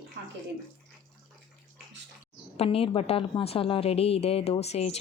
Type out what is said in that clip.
ಹಾಕಿದ್ದೀನಿ. Paneer butter masala ready ಇದೆ. ದೋಸೆ.